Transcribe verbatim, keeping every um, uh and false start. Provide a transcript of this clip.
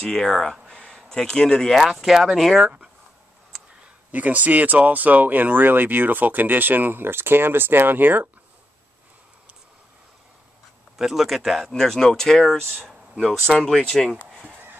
Sierra. Take you into the aft cabin here. You can see it's also in really beautiful condition. There's canvas down here. But look at that. There's no tears, no sun bleaching.